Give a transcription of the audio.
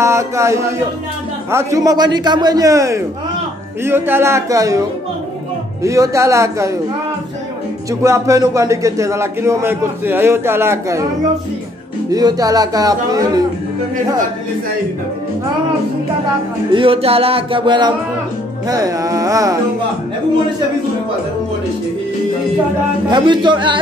Talaka hiyo. Hatuma kuandika mwenyewe. Hiyo talaka hiyo. Hiyo talaka hiyo. Chukua peni kuandike tena, lakini umekosea. Hiyo talaka hiyo. Hiyo talaka ya pili. Hiyo talaka bwana mkuu. Hebu muoneshe vizuri kwanza, hebu muoneshe. Hebu.